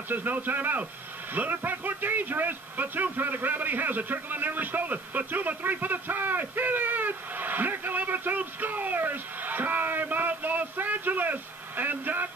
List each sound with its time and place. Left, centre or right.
0.1 s speech: right